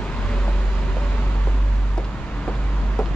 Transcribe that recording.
(no speech)